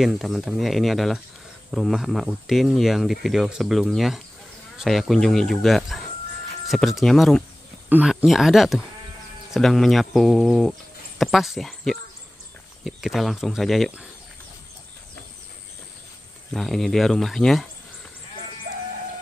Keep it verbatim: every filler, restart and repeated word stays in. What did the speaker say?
Teman-teman ya, ini adalah rumah Mak Utin yang di video sebelumnya saya kunjungi juga. Sepertinya mah emaknya ada tuh, sedang menyapu tepas ya. Yuk, yuk kita langsung saja yuk. Nah, ini dia rumahnya.